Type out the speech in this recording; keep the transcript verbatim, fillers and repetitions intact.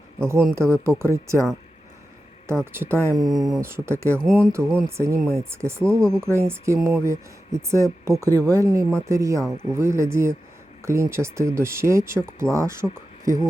Гонтове покриття. Так, читаємо, що таке гонт. Гонт – це німецьке слово в українській мові, і це покрівельний матеріал у вигляді клінчастих дощечок, плашок, фігур.